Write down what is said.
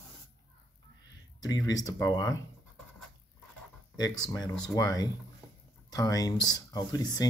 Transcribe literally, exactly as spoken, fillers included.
three raised to power x minus y times, I'll do the same.